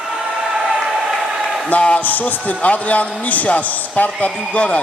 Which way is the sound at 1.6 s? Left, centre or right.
Left.